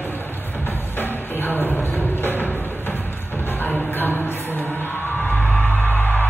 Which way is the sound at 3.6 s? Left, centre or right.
Left.